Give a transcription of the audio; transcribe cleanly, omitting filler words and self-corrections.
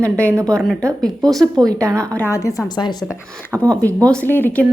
എന്ന് പറഞ്ഞിട്ട് ബിഗ് ബോസിൽ പോയിട്ടാണ് അവരാദ്യം സംസാരിച്ചത്. അപ്പോൾ ബിഗ് ബോസിൽ ഇരിക്കുന്ന